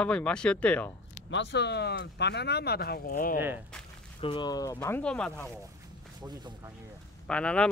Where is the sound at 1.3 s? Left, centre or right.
Left.